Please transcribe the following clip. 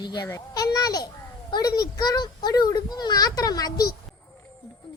എന്നാലേ ഒരു നിക്കറും ഒരു ഉടുപ്പും മാത്രം മതി.